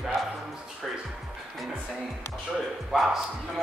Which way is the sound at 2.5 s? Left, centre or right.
Centre.